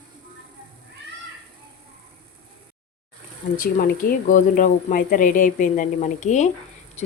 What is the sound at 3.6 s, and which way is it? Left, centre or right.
Speech, left.